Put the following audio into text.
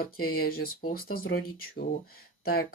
Je, že spousta z rodičů tak